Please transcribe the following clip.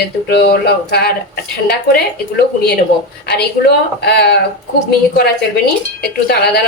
দুটো লঙ্কা ঠান্ডা করে এগুলো গুঁড়িয়ে নেবো। আর এগুলো খুব মিহি করা চলবে নি, একটু দানা দানা।